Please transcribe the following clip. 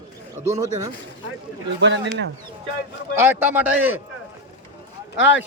दोन होते ना? बनवले ना. टमाटा आहे.